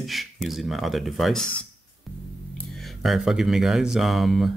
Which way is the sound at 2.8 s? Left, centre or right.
Centre.